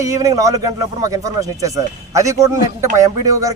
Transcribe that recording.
Evening 4 గంటలప్పుడు మాకు information ఇచ్చారు sir. అది కూడా ఏంటంటే మా ఎంపీడీఓ గారికి.